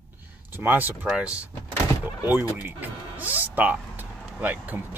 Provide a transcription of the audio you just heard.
To my surprise, the oil leak stopped, like completely.